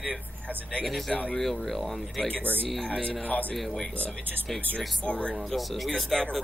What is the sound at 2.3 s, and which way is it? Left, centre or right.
Speech, right.